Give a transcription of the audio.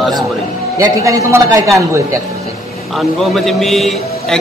आजपर्यंत. या ठिकाणी तुम्हाला काय काय अनुभव आहेत ट्रॅक्टरचे? अनुभव म्हणजे मी.